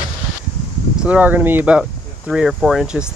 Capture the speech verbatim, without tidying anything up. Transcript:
So they're all gonna be about three or four inches.